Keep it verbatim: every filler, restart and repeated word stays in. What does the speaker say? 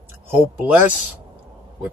Hopeless with